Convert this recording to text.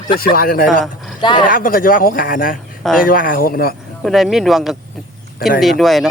จะสิว่าจังไดเนาะ จ้า ไอ้ดับมันก็จะว่า65นะ เออ จะว่า56เนาะ ผู้ใดมีดวงก็ยินดีด้วยเนาะ